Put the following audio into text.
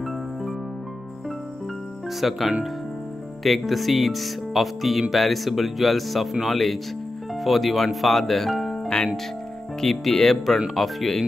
Second, take the seeds of the imperishable jewels of knowledge for the One Father and keep the apron of your